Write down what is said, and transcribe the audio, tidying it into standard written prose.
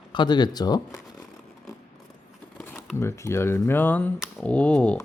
카드겠죠. 이렇게 열면 오.